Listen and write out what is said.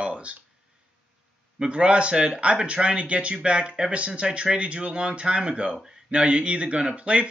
McGraw said, "I've been trying to get you back ever since I traded you a long time ago. Now you're either going to play